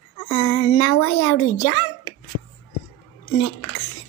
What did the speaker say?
Now I have to jump. Next.